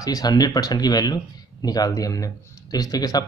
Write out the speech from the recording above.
इस 100% की वैल्यू निकाल दी हमने। तो इस तरीके से आप।